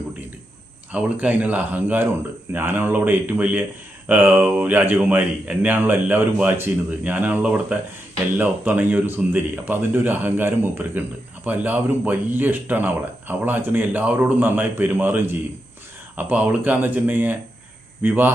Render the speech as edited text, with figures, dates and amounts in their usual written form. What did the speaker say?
കുട്ടിയുണ്ട്. അവൾക്ക് അതിനുള്ള അഹങ്കാരമുണ്ട്. ഞാനാണല്ലോ അവിടെ ഏറ്റവും വലിയ രാജകുമാരി, എന്നെയാണല്ലോ എല്ലാവരും വാച്ച് ചെയ്യുന്നത്, ഞാനാണല്ലോ ഇവിടുത്തെ എല്ലാം ഒത്തിണങ്ങിയ ഒരു സുന്ദരി. അപ്പോൾ അതിന്റെ ഒരു അഹങ്കാരം മൂപ്പർക്കുണ്ട്. അപ്പോൾ എല്ലാവരും വലിയ ഇഷ്ടമാണ് അവളെ. അവളാ വെച്ചിട്ടുണ്ടെങ്കിൽ എല്ലാവരോടും നന്നായി പെരുമാറുകയും ചെയ്യും. അപ്പോൾ അവൾക്കാന്ന് വെച്ചിട്ടുണ്ടെങ്കിൽ വിവാഹം.